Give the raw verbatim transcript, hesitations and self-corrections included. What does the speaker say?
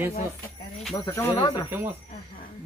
Eso. ¿No sacamos la otra? Saquemos. Ajá.